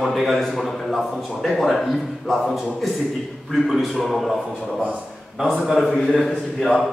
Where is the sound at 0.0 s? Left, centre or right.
Centre.